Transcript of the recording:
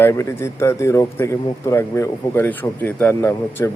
Diabetes ইত্যাদি রোগ থেকে মুক্ত রাখবে উপকারী সবজি, তার নাম হচ্ছে।